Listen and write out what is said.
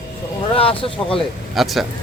ওনারা আসে সকালে। আচ্ছা।